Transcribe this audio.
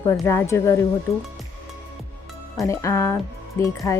પર રાજ કર્યું હતું. અને આ દેખાય.